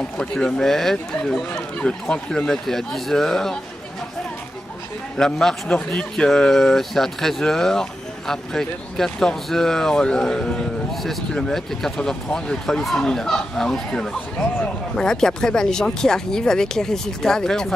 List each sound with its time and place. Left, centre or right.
0.2 s a man's voice: centre
5.1 s a man's voice: centre